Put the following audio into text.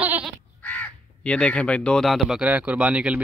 ये देखें भाई, दो दांत बकरा है, कुर्बानी के लिए।